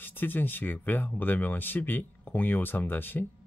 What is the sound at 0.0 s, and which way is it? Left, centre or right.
Speech, left.